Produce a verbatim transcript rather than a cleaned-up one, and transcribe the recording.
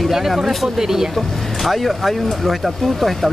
¿Quién le correspondería? Hay, hay un, los estatutos establecen.